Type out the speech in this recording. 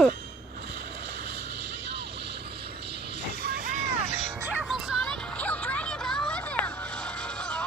Careful, Sonic! He'll drag you down with him!